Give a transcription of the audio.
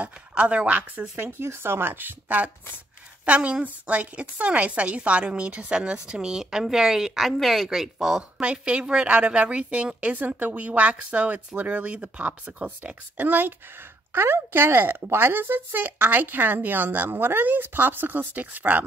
Other waxes, thank you so much. That means, like, it's so nice that you thought of me to send this to me. I'm very grateful. My favorite out of everything isn't the WeeWax, though. It's literally the popsicle sticks. And, like, I don't get it. Why does it say eye candy on them? What are these popsicle sticks from?